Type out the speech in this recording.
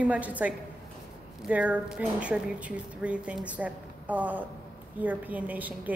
Pretty much it's like they're paying tribute to three things that European nation gave.